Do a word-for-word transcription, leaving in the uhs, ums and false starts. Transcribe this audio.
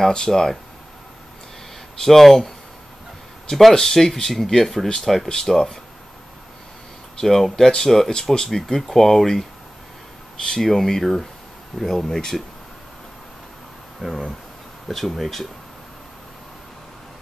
Outside. So it's about as safe as you can get for this type of stuff. So that's uh, it's supposed to be a good quality C O meter. Who the hell makes it? I don't know. That's who makes it.